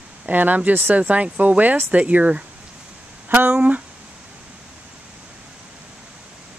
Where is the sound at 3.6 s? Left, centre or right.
Right.